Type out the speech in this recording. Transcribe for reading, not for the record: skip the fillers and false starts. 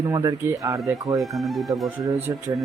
তোমাদেরকে। আর দেখো এখানে দুইটা বসে রয়েছে ট্রেনের।